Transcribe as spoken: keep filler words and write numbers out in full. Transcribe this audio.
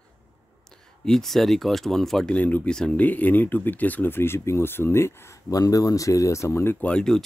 Each saree cost one forty nine rupees అండి. Any two pick చేసుకునే free shipping వస్తుంది. One by one share చేస్తామండి. Quality.